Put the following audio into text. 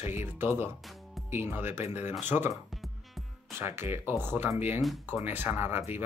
Conseguir todo y no depende de nosotros. O sea que ojo también con esa narrativa.